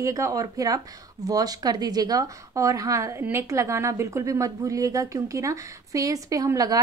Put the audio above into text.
और फिर आप वॉश कर दीजिएगा। और हाँ, नेक लगाना बिल्कुल भी मत भूलिएगा, क्योंकि ना फेस पे हम लगा।